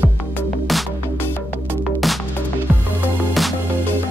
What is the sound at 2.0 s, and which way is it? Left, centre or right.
Music, centre.